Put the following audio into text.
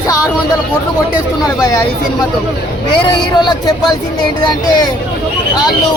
600 కోట్లు కొట్టేస్తున్నాడు భయ్య ఈ సినిమాతో. వేరే హీరోలకు చెప్పాల్సింది ఏంటిదంటే వాళ్ళు.